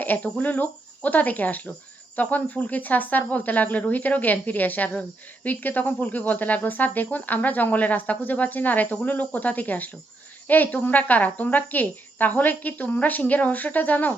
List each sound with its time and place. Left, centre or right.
0.0 s speech: left